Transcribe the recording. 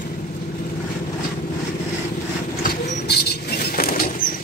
(no speech)